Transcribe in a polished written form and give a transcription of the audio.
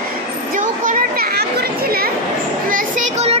ଯୋଉ କଲରଟା ଆଗରୁ ଥିଲା ସେଇ କଲର।